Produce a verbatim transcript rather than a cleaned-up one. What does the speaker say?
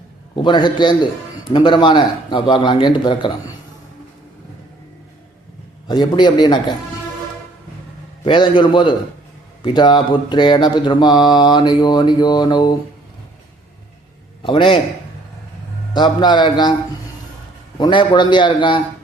உபனிஷத்துலேருந்து எம்பெருமான நான் பார்க்கலாம், அங்கேருந்து பிறக்கிறான். அது எப்படி அப்படின்னாக்க, வேதம் சொல்லும்போது பிதா புத்திரேண பிதிருமானயோனியோனௌ, அவனே தகப்பனாராக இருக்கான், உன்னே குழந்தையாக இருக்கான்.